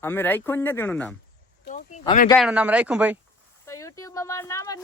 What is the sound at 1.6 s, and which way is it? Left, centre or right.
Speech, left.